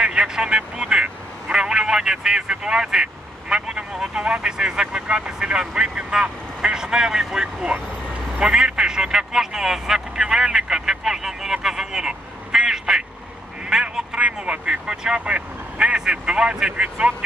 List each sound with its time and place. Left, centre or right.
0.0 s speech: centre